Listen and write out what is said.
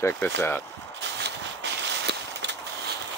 Check this out.